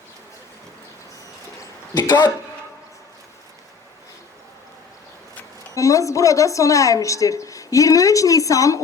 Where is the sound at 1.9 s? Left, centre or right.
Left.